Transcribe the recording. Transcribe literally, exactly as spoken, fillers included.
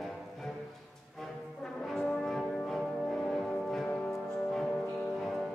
(no speech)